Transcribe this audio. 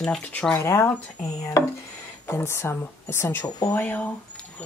Enough to try it out, and then some essential oil.